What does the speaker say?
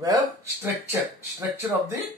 Web structure of the.